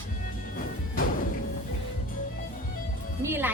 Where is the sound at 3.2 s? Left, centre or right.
Centre.